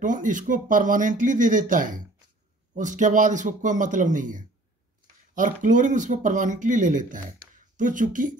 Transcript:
इसको परमानेंटली दे देता है, उसके बाद इसको कोई मतलब नहीं है, और क्लोरीन उसको परमानेंटली ले लेता है। तो चूंकि